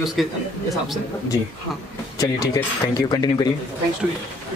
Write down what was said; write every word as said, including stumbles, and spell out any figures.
उसके हिसाब से। जी। हाँ। चलिए ठीक है, thank you, continue करिए। Thanks to you.